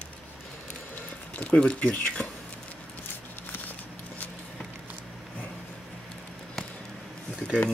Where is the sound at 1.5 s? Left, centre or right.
Left.